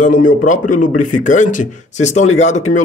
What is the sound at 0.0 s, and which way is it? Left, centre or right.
A man's voice, left.